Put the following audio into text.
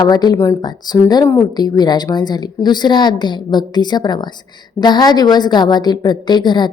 गावातील मंडपात सुंदर मूर्ती विराजमान झाली. दुसरा अध्याय, भक्तीचा प्रवास. 10 दिवस गावातील प्रत्येक घरात.